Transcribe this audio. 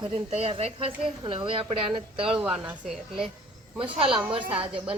ભરીને તૈયાર રાખ્યા છે અને હવે આપણે આને તળવાના છે. એટલે મસાલા મરચાં આજે.